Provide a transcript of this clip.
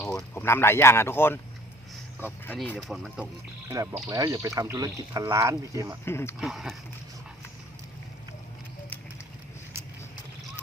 โอ้โหผมทำหลายอย่างอ่ะทุกคน ก็อันนี้เดี๋ยวฝนมันตกอีก นี่แหละบอกแล้วอย่าไปทำธุรกิจพันล้านพี่เกมอ่ะ